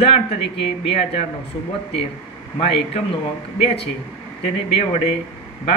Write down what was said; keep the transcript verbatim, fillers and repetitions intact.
ઉદાહરણ તરીકે બે હજાર નવસો બોતેરમાં એકમનો અંક બે છે, તેને બે વડે.